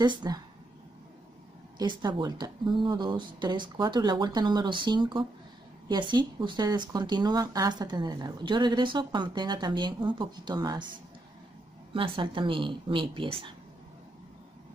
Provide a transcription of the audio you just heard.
Esta vuelta, 1, 2, 3, 4, la vuelta número 5, y así ustedes continúan hasta tener el largo. Yo regreso cuando tenga también un poquito más alta mi pieza.